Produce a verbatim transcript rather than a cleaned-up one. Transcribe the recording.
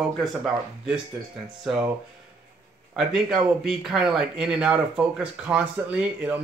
Focus about this distance. So I think I will be kind of like in and out of focus constantly. It'll